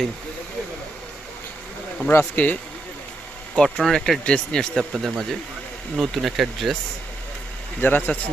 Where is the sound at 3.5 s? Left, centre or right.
Centre.